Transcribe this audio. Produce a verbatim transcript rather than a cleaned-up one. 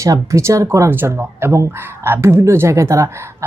বিচার করার জন্য এবং বিভিন্ন জায়গায় তারা।